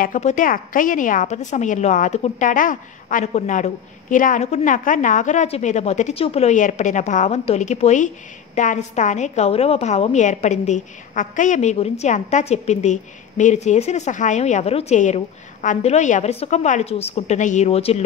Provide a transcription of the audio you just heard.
లేకపోతే అక్కయ్యని ఆపద సమయంలో ఆదుకుంటాడా అనుకున్నాడు. ఇలా అనుకున్నాక నాగరాజు మీద మొదటి చూపులో ఏర్పడిన భావం తొలగిపోయి దాని స్థానే గౌరవ భావం ఏర్పడింది. అక్కయ్య మీ గురించి అంతా చెప్పింది. మీరు చేసిన సహాయం ఎవరూ చేయరు. అందులో ఎవరి సుఖం వాళ్ళు చూసుకుంటున్న ఈ రోజుల్లో.